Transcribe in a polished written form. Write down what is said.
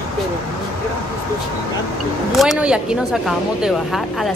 Pero muy grande, esto es gigante. Bueno, y aquí nos acabamos de bajar a la